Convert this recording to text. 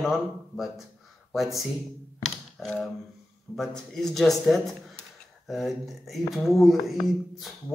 On, but let's see. But it's just that it